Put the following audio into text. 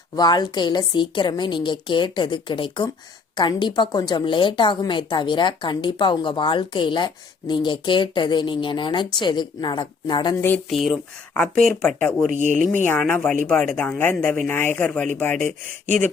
வாழ்க்கையில சீக்கிரமே நீங்க கேட்டது கிடைக்கும். கண்டிப்பா கொஞ்சம் லேட் ஆகுமே தவிர கண்டிப்பா உங்க வாழ்க்கையில நீங்க கேட்டது, நீங்க நினைச்சது நடந்தே தீரும். அப்பேற்பட்ட ஒரு எளிமையான வழிபாடு தாங்க இந்த விநாயகர் வழிபாடு. இது.